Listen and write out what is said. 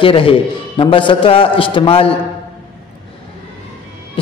रहे। नंबर 17 इस्तेमाल।